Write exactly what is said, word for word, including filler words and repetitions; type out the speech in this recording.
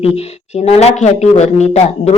शिनाला ख्याती वर्णिता.